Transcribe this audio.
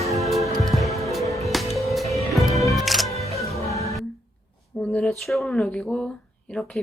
오늘의 출국룩이고 이렇게.